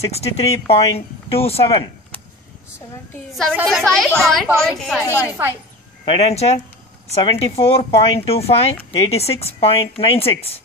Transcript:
63.27. 75.85. Right answer 74.25, 86.96.